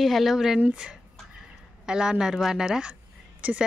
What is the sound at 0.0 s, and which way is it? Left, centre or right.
Speech, centre.